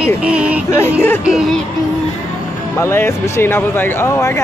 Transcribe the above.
My last machine, I was like, oh, I got.